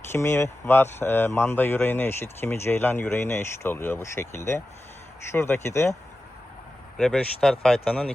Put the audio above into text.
Kimi var manda yüreğine eşit, kimi ceylan yüreğine eşit oluyor bu şekilde. Şuradaki de Rebel Starfight'ın.